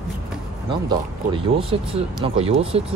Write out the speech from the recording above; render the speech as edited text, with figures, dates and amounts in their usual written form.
なんだこれ、溶接、なんか溶接。